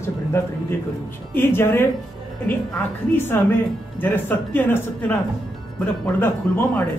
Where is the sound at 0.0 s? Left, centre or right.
Centre.